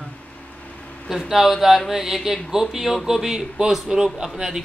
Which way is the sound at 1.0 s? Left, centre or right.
Centre.